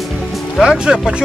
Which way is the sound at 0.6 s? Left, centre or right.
Centre.